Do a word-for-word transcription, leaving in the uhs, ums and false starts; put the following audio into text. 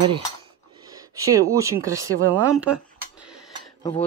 Смотри. Вообще очень красивая лампа. Вот.